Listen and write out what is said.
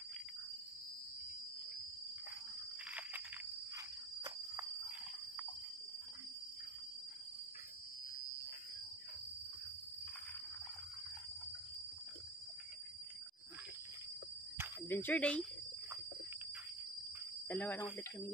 Adventure day. Dalawa lang ulit kami.